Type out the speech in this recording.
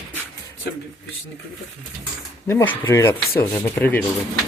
Все, більше не перевіряти. Нема що перевіряти, все, вже ми перевірили.